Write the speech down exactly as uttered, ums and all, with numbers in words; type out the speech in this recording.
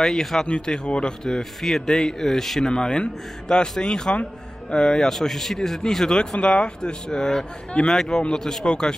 Je gaat nu tegenwoordig de vier D cinema in. Daar is de ingang. Uh, ja, zoals je ziet is het niet zo druk vandaag. Dus uh, je merkt wel omdat de spookhuis